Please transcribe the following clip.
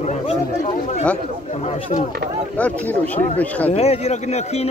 ها؟ 24. 22 باش خاطر. هذه راه قلنا كاينه.